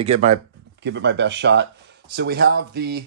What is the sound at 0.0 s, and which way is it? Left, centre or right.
Speech, centre.